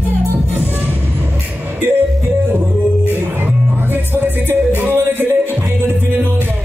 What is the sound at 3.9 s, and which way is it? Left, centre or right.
Music, right.